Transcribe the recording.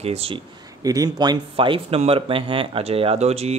जी। 18.5 number पे हैं अजय यादव जी।